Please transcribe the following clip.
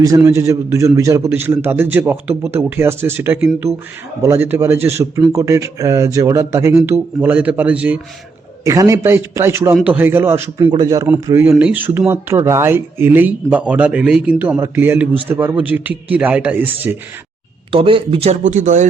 Division বেঞ্চে যে দুজন বিচারপতি ছিলেন, তাদের যে বক্তব্যতে উঠে আসছে, সেটা কিন্তু বলা যেতে পারে যে সুপ্রিম কোর্টের যে অর্ডার, তাকে কিন্তু বলা যেতে পারে যে এখানে প্রায় প্রায় চূড়ান্ত হয়ে গেল, আর সুপ্রিম কোর্টে যাওয়ার কোনো প্রয়োজন নেই। শুধুমাত্র রায় এলেই বা অর্ডার এলেই কিন্তু আমরা ক্লিয়ারলি বুঝতে পারবো যে ঠিক কী রায়টা এসছে। তবে বিচারপতি দ্বয়ের